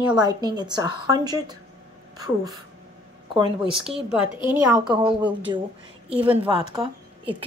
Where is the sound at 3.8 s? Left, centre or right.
Centre.